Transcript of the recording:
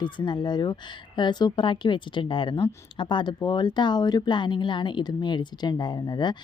നല്ലൊരു സൂപ്പറാക്കി വെച്ചിട്ടുണ്ടായിരുന്നു. അപ്പോൾ അതുപോലത്തെ ആ ഒരു പ്ലാനിങ്ങിലാണ് ഇതും മേടിച്ചിട്ടുണ്ടായിരുന്നത്.